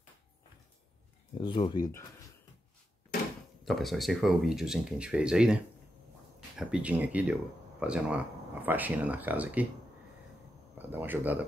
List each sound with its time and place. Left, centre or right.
1.4 s speech: left
3.6 s speech: centre
10.8 s speech: centre